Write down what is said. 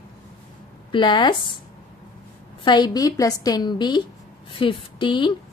Plus 5b plus 10b 15.